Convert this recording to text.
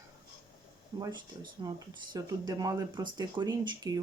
Бачите, ось воно тут все. Тут, де мали прості корінчики,